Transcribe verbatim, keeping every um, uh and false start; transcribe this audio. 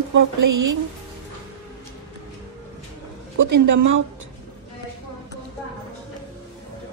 For playing. Put in the mouth.